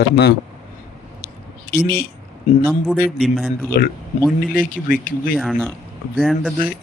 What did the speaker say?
ഇനി നമ്മുടെ ഡിമാൻഡുകൾ മുന്നിലേക്ക് വെക്കുകയാണ് വേണ്ടത്.